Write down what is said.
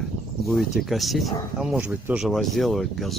Будете косить, а может быть тоже возделывать газон.